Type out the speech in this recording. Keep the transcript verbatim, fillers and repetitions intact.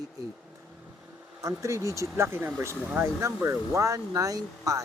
Eight. Ang three-digit lucky numbers mo ay number one nine five.